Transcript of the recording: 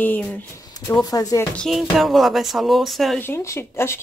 Eu vou fazer aqui, então, vou lavar essa louça. Gente, acho que